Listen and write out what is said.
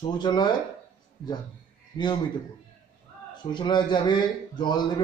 শৌচালয়ে যাবে নিয়মিত করে, শৌচালয়ে যাবে, জল দেবে।